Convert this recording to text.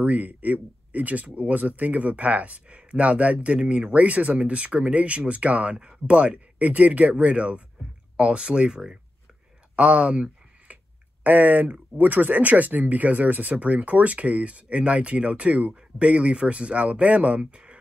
It just was a thing of the past. Now, that didn't mean racism and discrimination was gone, but it did get rid of all slavery. And which was interesting because there was a Supreme Court case in 1902, Bailey versus Alabama,